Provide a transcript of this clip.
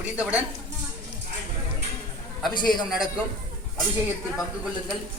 முடிந்தவுடன் அபிஷேகம் நடக்கும். அபிஷேகத்தில் பங்கு கொள்ளுங்கள்.